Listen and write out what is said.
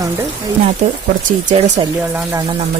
ഇതിനകത്ത് കുറച്ച് ഈച്ചയുടെ ശല്യം ഉള്ളതുകൊണ്ടാണ് നമ്മൾ.